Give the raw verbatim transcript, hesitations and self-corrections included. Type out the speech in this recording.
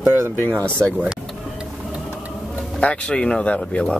Better than being on a Segway. Actually, you know, that would be a lot